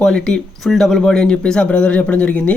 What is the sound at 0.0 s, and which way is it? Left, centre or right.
A man's voice, centre.